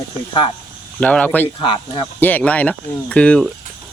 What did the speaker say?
ไม่เคยขาด แล้วเราก็ ไม่เคยขาดนะครับ แยกได้เนาะ อืม คือ